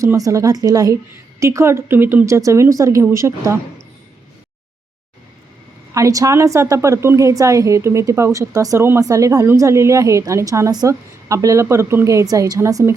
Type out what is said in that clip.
मसाला घातलेला आहे. तिखट तुम्ही तुमच्या चवीनुसार घेऊ शकता. आणि छान असं आता परतून घ्यायचं आहे. तुम्ही ते पाहू शकता, सर्व मसाले घालून झालेले आहेत आणि छान असं आपल्याला परतून घ्यायचं आहे. छान असं मिक्स.